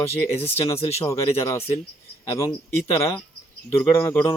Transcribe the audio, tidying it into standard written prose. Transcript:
Assistant আছিল, সহকারী যারা আছিল, এবং ইতারা দুর্ঘটনা ঘটনার।